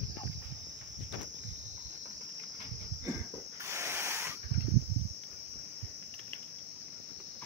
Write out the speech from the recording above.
(no speech)